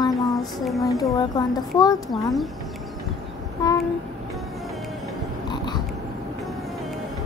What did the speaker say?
I'm also going to work on the fourth one, and.